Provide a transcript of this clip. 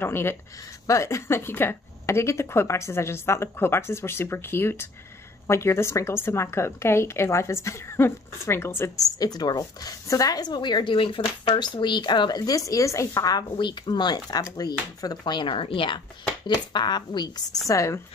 Don't need it. But there you go. I did get the quote boxes. I just thought the quote boxes were super cute. Like, you're the sprinkles to my cupcake, and life is better with sprinkles. It's adorable. So that is what we are doing for the first week. This is a 5-week month, I believe, for the planner. Yeah, it is 5 weeks. So